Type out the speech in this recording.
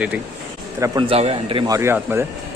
तर आपण जाऊया, एंट्री मारूया आतमध्ये.